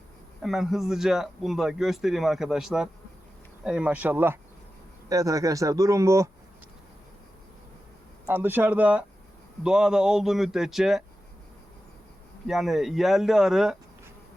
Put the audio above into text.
Hemen hızlıca bunu da göstereyim arkadaşlar. Ey maşallah. Evet arkadaşlar, durum bu. Yani dışarıda doğada olduğu müddetçe yani yerli arı.